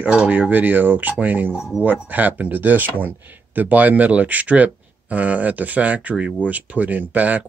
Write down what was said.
Earlier video explaining what happened to this one. The bimetallic strip at the factory was put in back.